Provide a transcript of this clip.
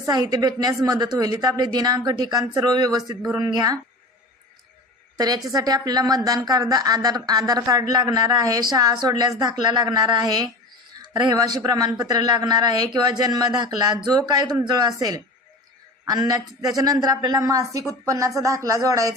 साहित्य भेटण्यास मदत होईल. इथं आपले दिनांक, ठिकाण सर्व व्यवस्थित भरून घ्या. तर याच्यासाठी आपल्याला मतदान कार्ड, आधार कार्ड लागणार आहे, शाळा सोडल्यास दाखला लागणार आहे, रहिवाशी प्रमाणपत्र लागणार आहे किंवा जन्म दाखला, जो काही तुमचं असेल. आणि त्याच्यानंतर आपल्याला मासिक उत्पन्नाचा दाखला जोडायचा.